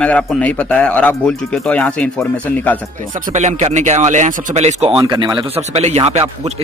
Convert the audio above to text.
अगर आपको नहीं पता है और आप भूल चुके हो तो यहाँ से इन्फॉर्मेशन निकाल सकते हो। सबसे पहले हम करने क्या वाले हैं, सबसे पहले इसको ऑन करने वाले हैं। तो सबसे पहले यहाँ पे आपको कुछ